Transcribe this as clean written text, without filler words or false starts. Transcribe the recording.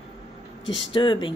Disturbing.